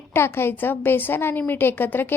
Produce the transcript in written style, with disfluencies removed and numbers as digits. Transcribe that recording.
टाकायचं. बेसन आणि मीठ एकत्र.